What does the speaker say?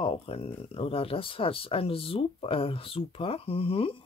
Auch in, oder das hat eine super, super.